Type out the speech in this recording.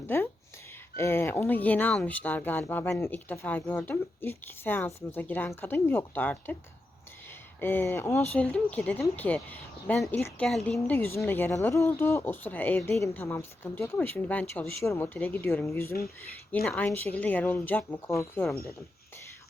Onu yeni almışlar galiba. Ben ilk defa gördüm. İlk seansımıza giren kadın yoktu artık. Ona söyledim ki, dedim ki ben ilk geldiğimde yüzümde yaralar oldu. O sıra evdeydim, tamam sıkıntı yok ama şimdi ben çalışıyorum, otele gidiyorum. Yüzüm yine aynı şekilde yara olacak mı korkuyorum dedim.